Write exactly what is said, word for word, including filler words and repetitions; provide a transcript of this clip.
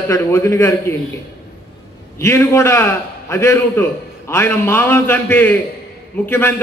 వదిన గారికి ఈయనకి. ఈయన కూడా అదే రూటు. ఆయన మామను చంపి ముఖ్యమంత్రి.